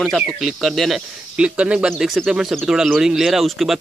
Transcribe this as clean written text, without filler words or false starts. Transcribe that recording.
Friends आपको click कर देना है। क्लिक करने के बाद देख सकते हैं फ्रेंड्स अभी थोड़ा लोडिंग ले रहा है। उसके बाद।